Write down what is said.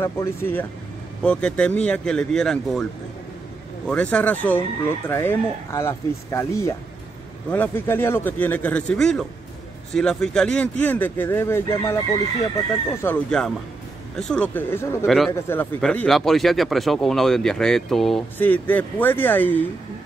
La policía porque temía que le dieran golpe. Por esa razón lo traemos a la fiscalía. Entonces la fiscalía lo que tiene que recibirlo. Si la fiscalía entiende que debe llamar a la policía para tal cosa, lo llama. Eso es lo que tiene que hacer la fiscalía. Pero la policía te apresó con una orden de arresto. Sí, después de ahí,